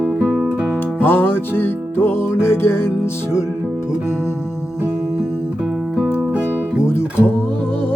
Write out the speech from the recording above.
아직도 내겐 슬픔이 모두.